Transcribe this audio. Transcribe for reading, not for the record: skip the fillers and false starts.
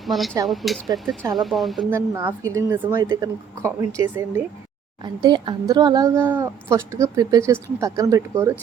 మనం చేపల పులుసు పెడితే చాలా బాగుంటుందని నా ఫీలింగ్. నిజమైతే కనుక కామెంట్ చేసేయండి. అంటే అందరూ అలాగా ఫస్ట్గా ప్రిపేర్ చేసుకుని పక్కన పెట్టుకోరు.